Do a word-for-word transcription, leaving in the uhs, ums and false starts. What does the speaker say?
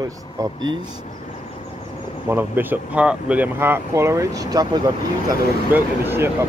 Of ease, one of Bishop Hart, William Hart Coleridge, chapels of ease, and it was built in the shape of